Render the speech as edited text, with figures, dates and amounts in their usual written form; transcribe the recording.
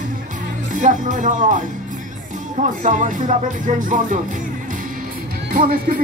Definitely not right. Come on, Sam, let's do that bit that James Bond does. Come on, this could be